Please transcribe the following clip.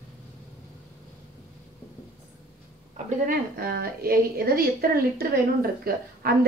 அப்படிதானே? ஏதாவது எத்தனை லிட்டர் வேணும்னு இருக்கு. அந்த.